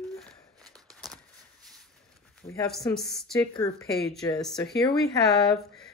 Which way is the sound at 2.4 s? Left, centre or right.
Centre.